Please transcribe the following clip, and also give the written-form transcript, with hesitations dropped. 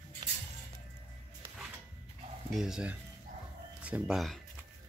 Đi xem bà.